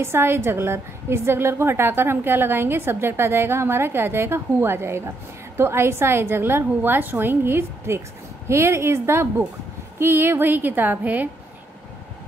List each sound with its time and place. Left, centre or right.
0.0 s a woman's voice: right